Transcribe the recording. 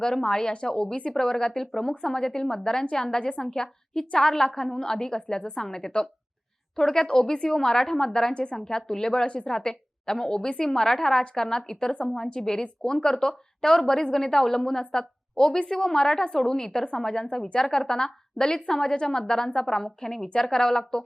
माळी अशा ओबीसी प्रवर्गातील प्रमुख समाजातील मतदारांची अंदाजे संख्या ही 4 लाखांहून अधिक असल्याचं सांगण्यात येतं. थोडक्यात ओबीसी व मराठा मतदारांची संख्या तुल्यबळ अशीच राहते. त्यामुळे ओबीसी मराठा राजकारणात इतर समूहांची बेरीज कोण करतो त्यावर बरीच गणितं अवलंबून असतात. ओबीसी व मराठा सोडून इतर समाजांचा विचार करताना दलित समाजाच्या मतदारांचा प्रामुख्याने विचार करावा लागतो.